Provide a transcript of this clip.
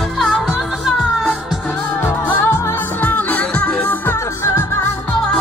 I will survive. Oh, as long as I know how to love, I know.